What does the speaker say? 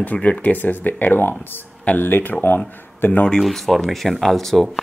Untreated cases, they advance, and later on the nodules formation also.